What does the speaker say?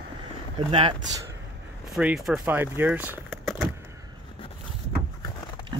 And that's free for 5 years.